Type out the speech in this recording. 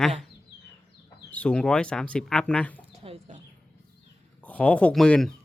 นะ สูง130อัพนะ ใช่จ้ะ ขอ60,000